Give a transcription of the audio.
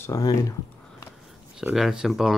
Side. So we got a simple.